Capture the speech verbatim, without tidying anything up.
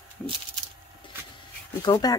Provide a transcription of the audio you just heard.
Go back.